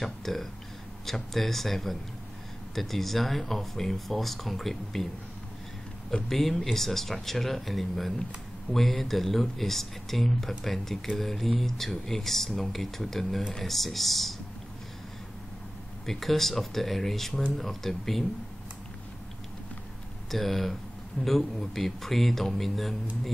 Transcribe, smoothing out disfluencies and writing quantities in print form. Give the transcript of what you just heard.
Chapter 7. The Design of Reinforced Concrete Beam. A beam is a structural element where the load is acting perpendicularly to its longitudinal axis. Because of the arrangement of the beam, the load will be predominantly